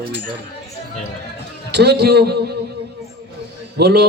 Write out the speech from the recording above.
શું થયું? બોલો.